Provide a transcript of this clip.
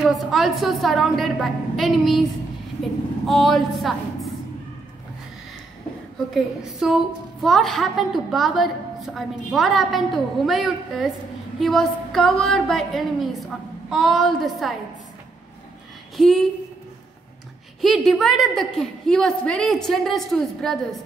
Was also surrounded by enemies in all sides. Okay, so what happened to Babur? What happened to Humayun is he was covered by enemies on all the sides. He divided the king. He was very generous to his brothers.